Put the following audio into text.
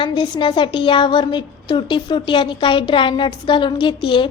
छान दिसण्यासाठी यावर मी तुटी फ्रुटी आणि काही ड्राय नट्स घालून घेतेय.